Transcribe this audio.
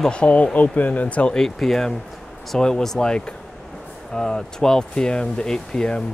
The hall open until 8 p.m., so it was like 12 p.m. to 8 p.m.